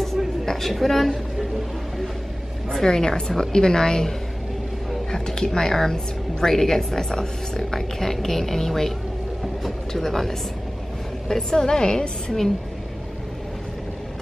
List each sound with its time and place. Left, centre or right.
0.0 s a sound: centre
2.8 s a woman's voice: centre
5.1 s a woman's voice: left
7.1 s a woman's voice: left
8.0 s a woman's voice: centre
11.2 s a woman's voice: left